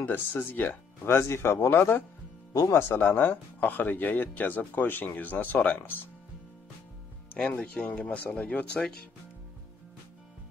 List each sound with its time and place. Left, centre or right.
0.0 s speech: left
2.5 s speech: left
3.0 s speech: left
7.4 s speech: centre